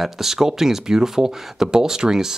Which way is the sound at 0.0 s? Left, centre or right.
Centre.